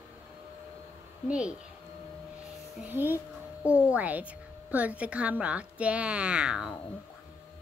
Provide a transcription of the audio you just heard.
Knee. And he always puts the camera down.